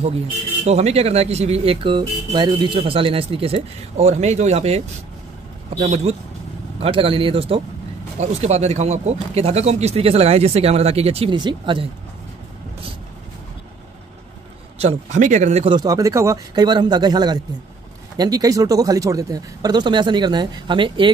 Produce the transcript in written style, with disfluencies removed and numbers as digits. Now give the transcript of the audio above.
हो गई है। तो हमें क्या करना है, किसी भी एक वायर बीच में फंसा लेना है इस तरीके से, और हमें जो यहाँ पे अपना मजबूत गांठ लगा लेनी है दोस्तों। और उसके बाद मैं दिखाऊंगा आपको कि धागा को हम किस तरीके से लगाएं जिससे कि हमारे धागे की अच्छी फिनिशिंग आ जाए। चलो हमें क्या करना है, देखो दोस्तों आपने देखा होगा कई बार हम धागा यहाँ लगा देते हैं, यानी कि कई स्लोटों को खाली छोड़ देते हैं, पर दोस्तों हमें ऐसा नहीं करना है। हमें एक